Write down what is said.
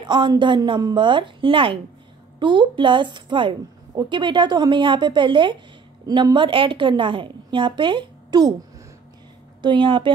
On the number line 2 + 5। Okay बेटा, तो हमें यहाँ पे पहले नंबर ऐड करना है, यहाँ पे 2, तो यहाँ पे।